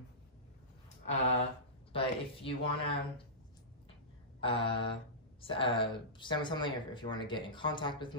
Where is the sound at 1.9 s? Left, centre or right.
Centre.